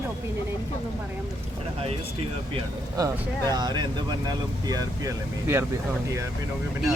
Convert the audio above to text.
Opinion, എനിക്കൊന്നും പറയാൻ പറ്റില്ല. ഹയസ്റ്റ് TRP ആണ്. ആര് എന്ത് പറഞ്ഞാലും TRP അല്ലേ main. TRP, ആ. TRP നോക്കി പിന്നെ.